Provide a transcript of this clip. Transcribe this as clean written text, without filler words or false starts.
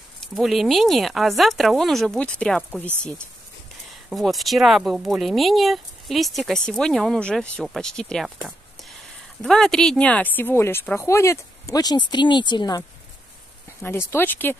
Более-менее, а завтра он уже будет в тряпку висеть. Вот, вчера был более-менее листик, а сегодня он уже все, почти тряпка. 2-3 дня всего лишь проходит, очень стремительно листочки.